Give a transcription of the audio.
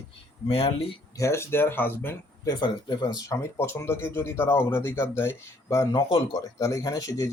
Merely dash their husband preference, স্বামীর পছন্দকে যদি তারা অগ্রাধিকার দেয় বা নকল করে, তাহলে এখানে সে যে।